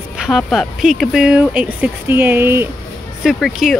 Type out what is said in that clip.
Pop-up peekaboo, $8.68. Super cute.